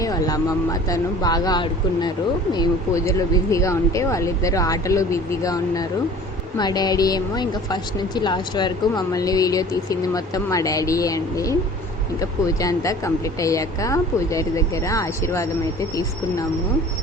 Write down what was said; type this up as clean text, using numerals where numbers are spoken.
వాళ్ళ అమ్మమ్మ తను బాగా ఆడుకున్నారు. మేము పూజలో బిజీగా ఉంటే వాళ్ళిద్దరూ ఆటలో బిజీగా ఉన్నారు. మా డాడీ ఏమో ఇంకా ఫస్ట్ నుంచి లాస్ట్ వరకు మమ్మల్ని వీడియో తీసింది మొత్తం మా డాడీయే అండి. ఇంకా పూజ అంతా కంప్లీట్ అయ్యాక పూజారి దగ్గర ఆశీర్వాదం అయితే తీసుకున్నాము.